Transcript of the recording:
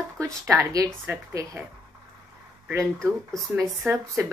कुछ टारगेट्स रखते हैं, परंतु उसमें सबसे